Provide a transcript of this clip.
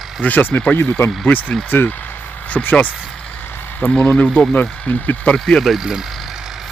Вже зараз не поїду там быстренько, це, щоб зараз там воно невдобно, він під торпедою, блін.